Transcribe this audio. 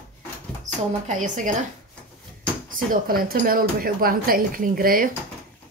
So marka isagana sidoo kaleento meel walba waxay u baahan tahay in la clean gareeyo.